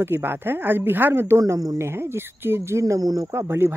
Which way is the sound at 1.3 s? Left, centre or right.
Right.